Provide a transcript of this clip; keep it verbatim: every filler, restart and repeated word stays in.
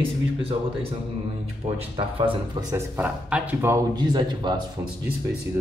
Nesse vídeo, pessoal, eu vou estar ensinando como a gente pode estar fazendo o processo para ativar ou desativar as fontes desconhecidas.